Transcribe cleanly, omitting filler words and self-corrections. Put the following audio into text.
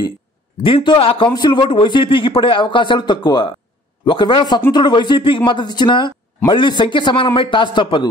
దీంతో ఆ council vote వైసీపీకి పడే అవకాశాలు తక్కువ. ఒకవేళ స్వతంత్రుడు వైసీపీకి మద్దతిచ్చినా మళ్లీ సంఖ్య సమానమై టాస్ తప్పదు.